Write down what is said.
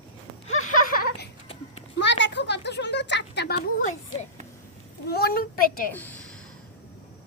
মা দেখো কত সুন্দর চারটা বাবু হয়েছে মনু পেটে।